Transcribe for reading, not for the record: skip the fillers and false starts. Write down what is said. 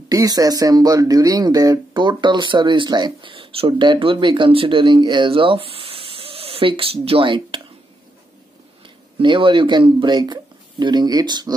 disassembled during their total service life. So that will be considering as a fixed joint. Never you can break during its life.